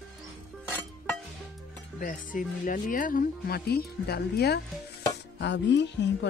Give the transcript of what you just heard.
वैसे मिला लिया, हम माटी डाल दिया। अभी यहीं पर।